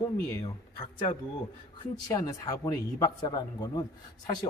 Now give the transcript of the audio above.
폼이에요. 박자도 흔치 않은 4분의 2박자라는 거는 사실.